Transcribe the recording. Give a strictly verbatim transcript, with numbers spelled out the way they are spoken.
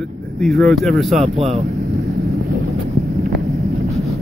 These roads ever saw a plow.